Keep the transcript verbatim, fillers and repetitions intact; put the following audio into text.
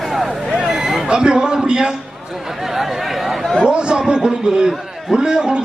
தம்பி ஒரு ஆள் பிடிங்க. ரோசாப்பூ குலுங்குது, உள்ளே குலுங்கு.